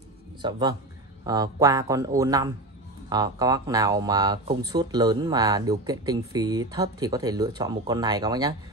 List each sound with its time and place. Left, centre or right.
0.4 s speech: centre